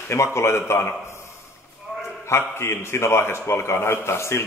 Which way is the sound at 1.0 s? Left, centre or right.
Left.